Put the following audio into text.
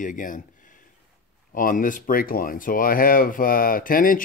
Again on this brake line. So I have 10 inch.